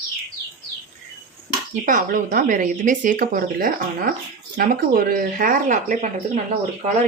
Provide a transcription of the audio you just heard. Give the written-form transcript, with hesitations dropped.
இப்போ அவ்வளவுதான், வேறு எதுவுமே சேர்க்க போகிறதில்ல. ஆனால் நமக்கு ஒரு ஹேரில் அப்ளை பண்ணுறதுக்கு நல்ல ஒரு கலர்.